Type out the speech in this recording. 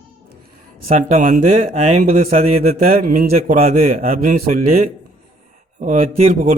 சட்டம் வந்து 50% மிஞ்சக்கூடாது அப்படின்னு சொல்லி தீர்ப்பு.